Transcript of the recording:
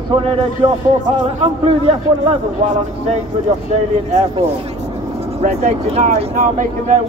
Tornado GR4 pilot and flew the F-111 while on exchange with the Australian Air Force. Red 89 now making their